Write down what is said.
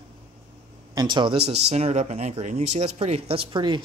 until this is centered up and anchored. And you see that's pretty